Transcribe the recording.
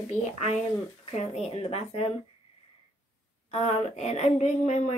I am currently in the bathroom. And I'm doing my